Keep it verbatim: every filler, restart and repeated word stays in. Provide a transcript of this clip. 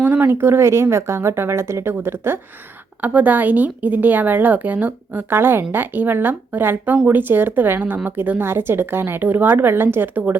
മൂന്ന് മണിക്കൂർ വരെയും വെക്കാം കേട്ടോ വെള്ളത്തിലിട്ട് കുതിർത്ത്. അപ്പോൾ ദാ ഇനിയും ഇതിന്റെ ആ വെള്ളമൊക്കെ ഒന്ന് കളയണ്ട. ഈ വെള്ളം ഒരല്പം കൂടി ചേർത്ത് വേണം നമുക്കിതൊന്ന് അരച്ചെടുക്കാനായിട്ട്. ഒരുപാട് വെള്ളം ചേർത്ത് കൊടു.